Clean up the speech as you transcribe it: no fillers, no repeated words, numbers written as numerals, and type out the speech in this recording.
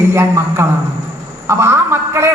ചെയ്യാൻ മക്കളാണ്. അപ്പൊ ആ മക്കളെ.